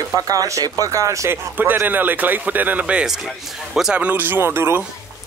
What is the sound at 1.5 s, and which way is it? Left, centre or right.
Speech, right.